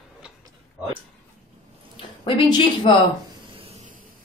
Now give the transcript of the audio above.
What are you being cheeky for?